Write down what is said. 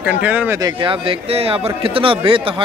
Container में देखते हैं, आप देखते हैं यहाँ पर कितना बेतहाशा।